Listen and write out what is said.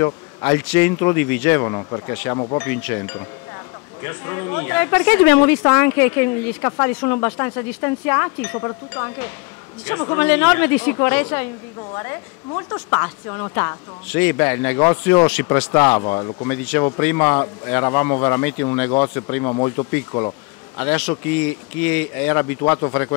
Al centro di Vigevano, perché siamo proprio in centro. Certo. Oltre al parcheggio abbiamo visto anche che gli scaffali sono abbastanza distanziati, soprattutto anche, diciamo, come le norme di sicurezza in vigore, molto spazio ho notato. Sì, beh, il negozio si prestava, come dicevo prima eravamo veramente in un negozio prima molto piccolo, adesso chi era abituato a frequentare